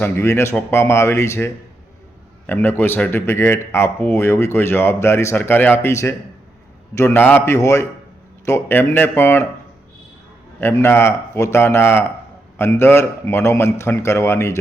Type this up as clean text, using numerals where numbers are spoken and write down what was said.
સંઘવીને સોંપવામાં આવેલી છે? એમને કોઈ સર્ટિફિકેટ આપવું એવી કોઈ જવાબદારી સરકારે આપી છે? જો ના આપી હોય તો એમને પણ એમના પોતાના અંદર મનોમંથન કરવાની.